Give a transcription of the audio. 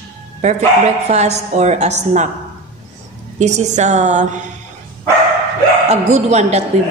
Perfect breakfast or a snack. This is a good one that we